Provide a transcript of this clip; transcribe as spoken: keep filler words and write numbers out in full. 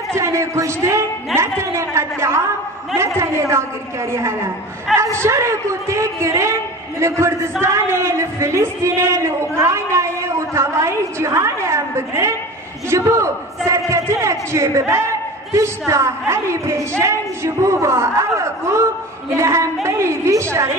Tenê kuştin, ne tenê qetliam, ne tenê dagirkerî hene. Ev şerê ku tê kirin li Kurdistanê, li Filistînê, li Ukraynayê û tevayî cîhanê em bigirin, ji bo serketinek çêbibe, tişta herî pêşeng ji bo va ew e ku li hemberî vî şerê.